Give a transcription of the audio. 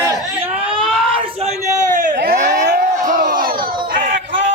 জিয়ার সৈনিক। এক।